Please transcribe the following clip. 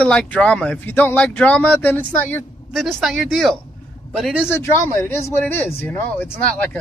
Like drama. If you don't like drama, then it's not your deal. But it is a drama. It is what it is, you know? It's not like